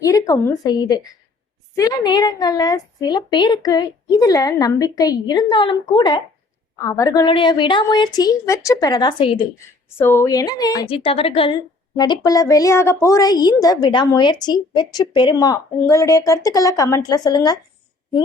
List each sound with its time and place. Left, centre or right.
0.0 s a woman's voice: centre